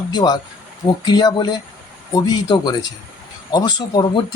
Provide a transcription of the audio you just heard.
দেওয়ার প্রক্রিয়া বলে অভিহিত করেছে। অবশ্য পরবর্তী।